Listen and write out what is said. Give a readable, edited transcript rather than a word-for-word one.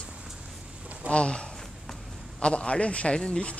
Aber alle scheinen nicht